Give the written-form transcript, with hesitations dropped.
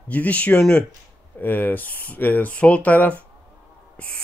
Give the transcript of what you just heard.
Gidiş yönü sol taraf.